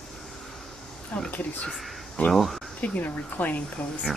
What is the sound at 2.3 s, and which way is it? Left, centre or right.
Speech, centre.